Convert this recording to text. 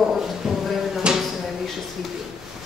Od ovog vremena vam se najviše svidio?